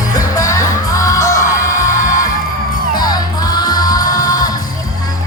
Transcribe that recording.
ถึงแบงค์พันแบงค์พัน